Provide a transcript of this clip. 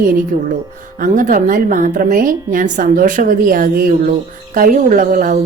എനിക്കുള്ളൂ. അങ്ങ് തന്നാൽ മാത്രമേ ഞാൻ സന്തോഷവതിയാകുകയുള്ളൂ, കഴിവുള്ളവളാവുകയുള്ളൂ.